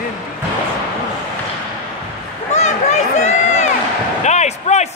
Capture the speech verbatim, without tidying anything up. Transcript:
Come on, Bryson! Nice, Bryson!